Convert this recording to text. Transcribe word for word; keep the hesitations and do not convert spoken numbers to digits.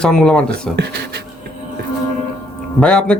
সাউন্ডগুলো মারতেছে। ভাই, আপনি।